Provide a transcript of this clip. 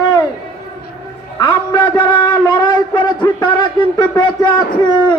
আমরা যারা লড়াই করেছি তারা কিন্তু বেঁচে আছি।